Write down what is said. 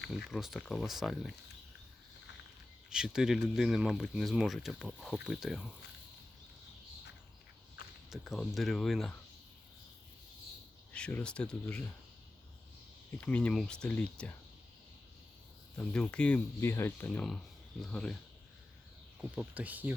Він просто колосальний. Чотири людини, мабуть, не зможуть охопити його. Така от деревина, що росте тут уже як мінімум століття. Там білки бігають по ньому згори. Купа птахів.